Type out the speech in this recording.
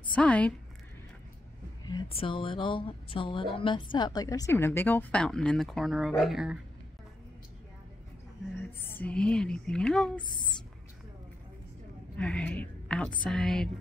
Outside, it's a little messed up. Like there's even a big old fountain in the corner over here. Let's see, anything else? All right, outside.